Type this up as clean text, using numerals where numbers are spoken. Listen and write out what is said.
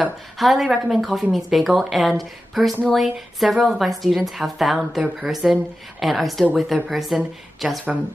So, highly recommend Coffee Meets Bagel, and personally, several of my students have found their person and are still with their person just from